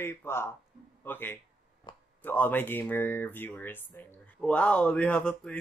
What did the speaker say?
Pa. Okay. To all my gamer viewers there. Wow, they have a